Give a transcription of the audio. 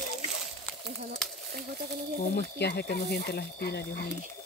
¿Cómo es que hace que no siente las espinas, Dios mío?